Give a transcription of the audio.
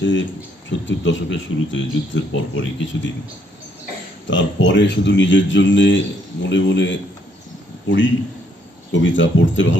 70 দশকের শুরুতে, যুদ্ধের পরপরই কিছুদিন। তারপরে শুধু নিজের জন্যে মনে মনে পড়ি, কবিতা পড়তে ভালো।